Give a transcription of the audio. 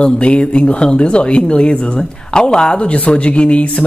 inglesas, né? Ao lado de sua digníssima